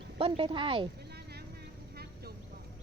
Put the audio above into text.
เปิ้นไปถ่าย